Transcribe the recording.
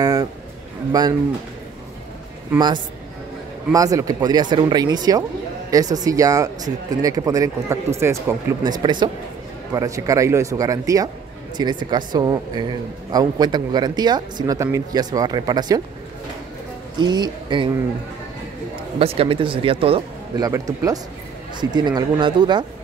Van más de lo que podría ser un reinicio. Eso sí, ya se tendría que poner en contacto ustedes con Club Nespresso para checar ahí lo de su garantía. Si en este caso aún cuentan con garantía, si no también ya se va a reparación. Y básicamente eso sería todo de la Vertuo Plus. Si tienen alguna duda,